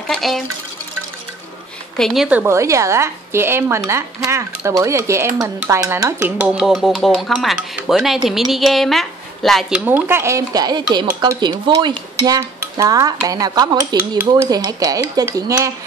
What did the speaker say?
Các em thì như từ bữa giờ á, chị em mình á ha, từ bữa giờ chị em mình toàn là nói chuyện buồn buồn buồn buồn không à. Bữa nay thì mini game á là chị muốn các em kể cho chị một câu chuyện vui nha. Đó, bạn nào có một cái chuyện gì vui thì hãy kể cho chị nghe.